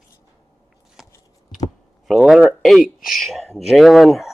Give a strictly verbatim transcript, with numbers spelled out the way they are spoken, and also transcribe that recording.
For the letter H, Jalen